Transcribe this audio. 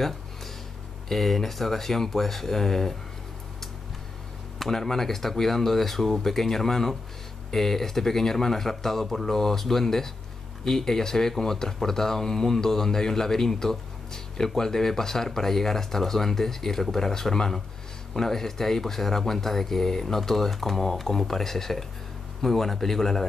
En esta ocasión, pues, una hermana que está cuidando de su pequeño hermano. Este pequeño hermano es raptado por los duendes y ella se ve como transportada a un mundo donde hay un laberinto, el cual debe pasar para llegar hasta los duendes y recuperar a su hermano. Una vez esté ahí, pues se dará cuenta de que no todo es como parece ser. Muy buena película, la verdad.